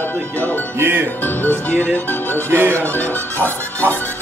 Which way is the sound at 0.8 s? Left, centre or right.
Right.